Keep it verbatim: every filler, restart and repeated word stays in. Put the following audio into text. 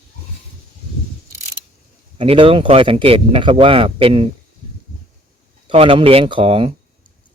อันนี้เราต้องคอยสังเกตนะครับว่าเป็น ท่อน้ำเลี้ยงของ